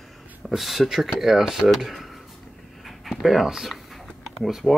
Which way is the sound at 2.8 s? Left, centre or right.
Centre.